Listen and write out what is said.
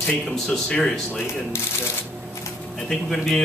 Take them so seriously, and I think we're going to be